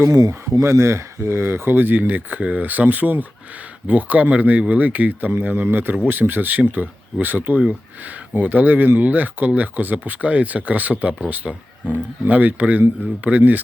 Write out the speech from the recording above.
Тому у мене холодильник Samsung, двохкамерний, великий, там, мабуть, метр 80 з чим-то висотою. От, але він легко-легко запускається, красота просто. Навіть при